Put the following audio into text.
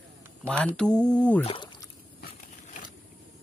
Mantul.